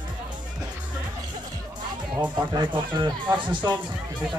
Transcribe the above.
Bram pakt eigenlijk wat achterstand. Zit.